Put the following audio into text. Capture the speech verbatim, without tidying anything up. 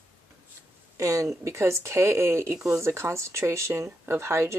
And because K A equals the concentration of hydrogen